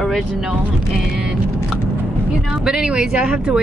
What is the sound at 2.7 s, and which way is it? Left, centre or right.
Speech, centre.